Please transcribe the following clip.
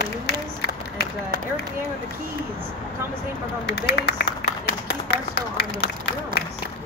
Nunez, and Eric Liang on the keys, Thomas Hainbuch on the bass, and Keith Barstow on the drums.